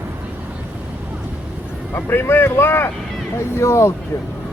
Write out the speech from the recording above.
А прийми, Влад! Та йолки.